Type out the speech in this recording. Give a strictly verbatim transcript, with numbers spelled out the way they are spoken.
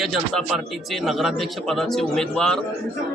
जनता पार्टीचे नगराध्यक्ष पदाचे उमेदवार.